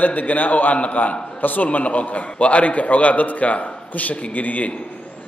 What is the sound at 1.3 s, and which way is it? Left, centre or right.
Speech, left.